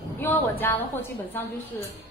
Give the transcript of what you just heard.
因为我家的货基本上就是。